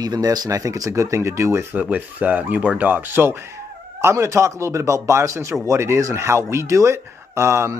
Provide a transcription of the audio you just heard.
In this, and I think it's a good thing to do with newborn dogs. So I'm going to talk a little bit about biosensor, what it is and how we do it.